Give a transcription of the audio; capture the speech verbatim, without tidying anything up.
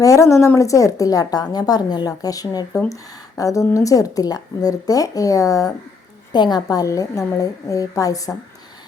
വേറെ ഒന്നും നമ്മൾ ചേർത്തില്ല കേട്ടോ. ഞാൻ പറഞ്ഞല്ലോ, കാഷ്യൂനട്ടും അതൊന്നും ചേർത്തില്ല. വെറുതെ തേങ്ങാപ്പാലിൽ നമ്മൾ ഈ പായസം.